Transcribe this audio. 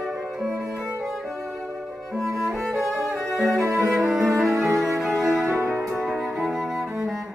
(no speech)